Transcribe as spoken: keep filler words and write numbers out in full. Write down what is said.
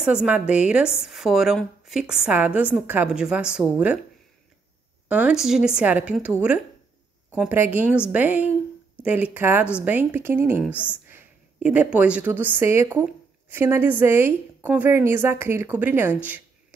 Essas madeiras foram fixadas no cabo de vassoura antes de iniciar a pintura, com preguinhos bem delicados, bem pequenininhos. E depois de tudo seco, finalizei com verniz acrílico brilhante.